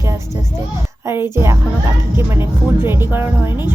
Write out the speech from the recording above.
আস্তে আস্তে। আর এই যে এখনও কাকিকে মানে ফুল রেডি করানো হয়নি।